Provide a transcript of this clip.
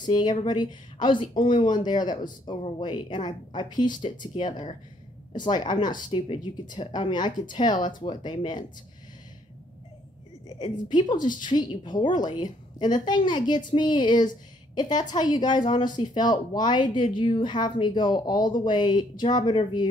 Seeing everybody, I was the only one there that was overweight, and I pieced it together. It's like, I'm not stupid. You could tell. I mean, I could tell that's what they meant. People just treat you poorly. And the thing that gets me is, if that's how you guys honestly felt, why did you have me go all the way job interview?